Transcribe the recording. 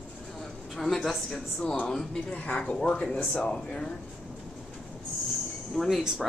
I'm trying my best to get this alone. Maybe the hack will work in this elevator. We're in the express.